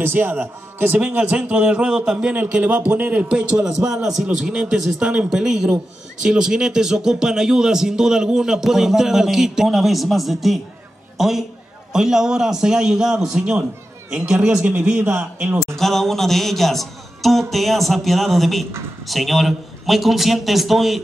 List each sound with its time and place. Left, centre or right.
0.0 s a man's voice: right; by 14.4 s centre
14.4 s a man's voice: right
14.8 s speech: centre
15.0 s a man's voice: right
15.8 s a man's voice: centre